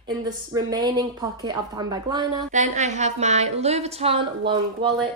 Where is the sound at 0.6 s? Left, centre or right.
Centre.